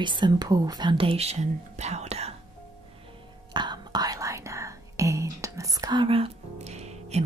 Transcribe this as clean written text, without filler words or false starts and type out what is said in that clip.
Very simple foundation, powder, eyeliner and mascara, and